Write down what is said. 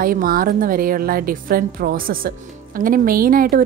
മാറുന്ന വരെയുള്ള different process. അങ്ങനെ മെയിനായിട്ട് ഒരു